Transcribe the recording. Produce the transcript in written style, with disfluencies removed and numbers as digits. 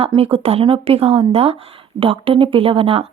మీకు తలనొప్పిగా ఉందా? డాక్టర్ని పిలవనా?